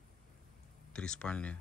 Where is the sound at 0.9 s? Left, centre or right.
Centre.